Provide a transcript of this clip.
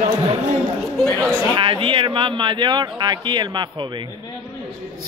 Allí el más mayor, aquí el más joven.